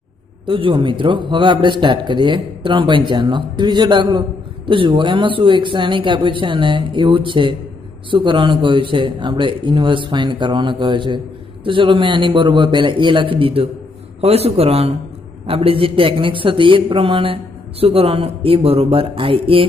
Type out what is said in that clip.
તો જુઓ મિત્રો, હવે આપણે સ્ટાર્ટ કરીએ 3.4નો ત્રીજો દાખલો. તો જુઓ, એમાં શું એક શ્રેણિક આપ્યો છે અને એવું જ છે. શું કરવાનું કહ્યું છે? આપણે ઇન્વર્સ ફાઇન્ડ કરવાનું કહ્યું છે. તો ચલો, મેં આની બરોબર પહેલાં એ લખી દીધો. હવે શું કરવાનું? આપણે જે ટેકનિક્સ હતી એ જ પ્રમાણે શું કરવાનું? એ બરોબર આઈ એ.